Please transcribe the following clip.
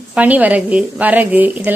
பனிவரகு, வரகு இதெல்லாம்.